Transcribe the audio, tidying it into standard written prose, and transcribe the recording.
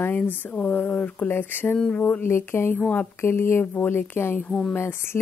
और कलेक्शन वो लेके आई हूँ आपके लिए, वो लेके आई हूँ मैं।